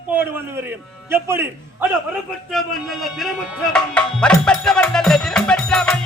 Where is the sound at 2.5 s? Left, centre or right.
Centre.